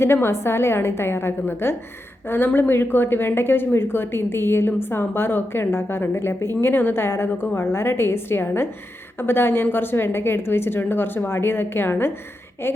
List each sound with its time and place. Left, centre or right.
0.0 s a woman's voice: left